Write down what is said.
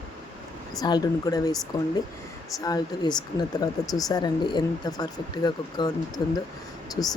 సాల్ట్ని కూడా వేసుకోండి. సాల్ట్ వేసుకున్న తర్వాత చూసారండి ఎంత పర్ఫెక్ట్గా కుక్ అవుతుందో.